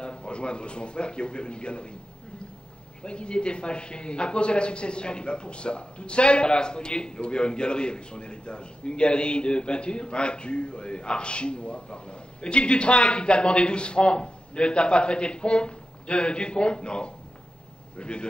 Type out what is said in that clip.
Rejoindre son frère qui a ouvert une galerie. Je croyais qu'ils étaient fâchés. À cause de la succession. Elle y va pour ça. Toute seule? Voilà, spoliée. Il a ouvert une galerie avec son héritage. Une galerie de peinture? Peinture et art chinois par là. Le type du train qui t'a demandé 12 francs ne t'a pas traité de con, du con? Non. Je lui ai donné.